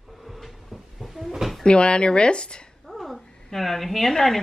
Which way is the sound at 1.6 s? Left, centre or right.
Left.